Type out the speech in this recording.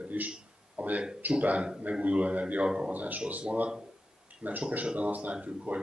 Is, amelyek csupán megújuló energia alkalmazásról szólnak, mert sok esetben azt látjuk, hogy